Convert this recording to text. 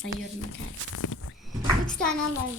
Sayıyorum bakalım. 3 tane alalım.